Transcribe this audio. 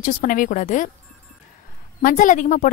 Choose பண்ணவே கூடாது. மஞ்சள் அதிகமாக போட.